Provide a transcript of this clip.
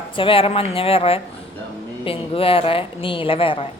പച്ച വേറെ, മഞ്ഞ വേറെ, പിങ്ക് വേറെ, നീല വേറെ.